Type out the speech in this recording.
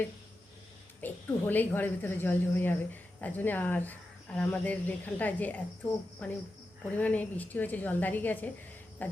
একটু হলেই ঘরের ভিতরে জল জমে যাবে, তার জন্যে আর আর আমাদের এখানটায় যে এত মানে পরিমাণে বৃষ্টি হয়েছে, জল দাঁড়িয়ে গেছে, তার।